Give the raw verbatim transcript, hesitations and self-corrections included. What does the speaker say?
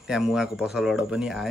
त्यहाँ मुवाको पसलबाट पनि आएँ।